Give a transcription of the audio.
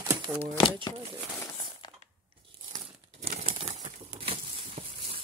for the Chargers.